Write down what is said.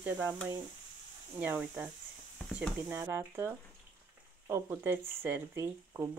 La mâini. Ia uitați ce bine arată. O puteți servi cu